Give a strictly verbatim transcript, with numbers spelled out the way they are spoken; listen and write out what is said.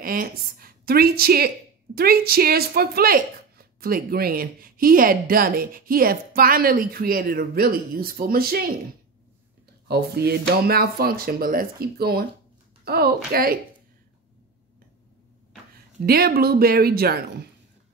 Ants. Three cheer, three cheers for Flick. Flick grinned. He had done it. He had finally created a really useful machine. Hopefully it don't malfunction, but let's keep going. Oh, okay. Dear Blueberry Journal.